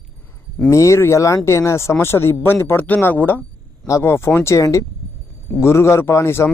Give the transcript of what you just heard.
మీరు ఎలాంటి అయినా సమస్యలు ఇబ్బంది పడుతున్నా కూడా నాకు ఫోన్ చేయండి. గురుగారు పలాని.